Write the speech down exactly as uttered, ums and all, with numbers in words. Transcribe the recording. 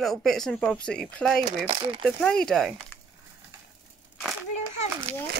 Little bits and bobs that you play with with the Play-Doh. The blue heavy, yeah?